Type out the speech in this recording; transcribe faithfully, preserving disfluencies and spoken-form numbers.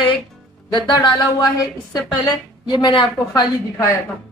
एक गद्दा डाला हुआ है, इससे पहले ये मैंने आपको खाली दिखाया था।